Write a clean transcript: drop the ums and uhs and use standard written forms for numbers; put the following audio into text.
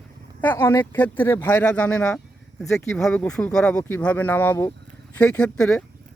হ্যাঁ, অনেক ক্ষেত্রে ভাইরা জানে না যে কিভাবে গোসল করাবো, কিভাবে নামাবো। সেই ক্ষেত্রে।